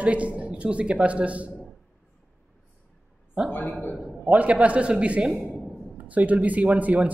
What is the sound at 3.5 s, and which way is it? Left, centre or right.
Speech, left.